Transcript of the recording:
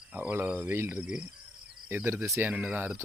அவ்வளோ வெயில் இருக்குது. எதிர் திசையாக நின்று தான் அறுத்து.